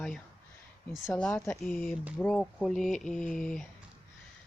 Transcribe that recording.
Insalata і брокколі, і.